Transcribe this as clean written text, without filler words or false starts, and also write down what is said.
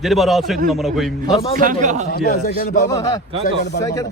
Bari alsaydın amına koyayım. Nasıl Parmağınla Kanka. Ya? Sen kendi parmağınla. Sen kendi parmağınla.